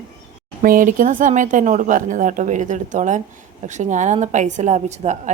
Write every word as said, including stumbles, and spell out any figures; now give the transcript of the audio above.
മേടിക്കുന്ന സമയത്ത് എന്നോട് പറഞ്ഞതാട്ടോ വലുതെടുത്തോളാൻ. പക്ഷെ ഞാനന്ന് പൈസ ലാഭിച്ചതാണ്.